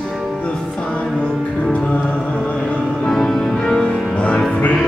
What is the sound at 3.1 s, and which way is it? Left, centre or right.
Music, centre.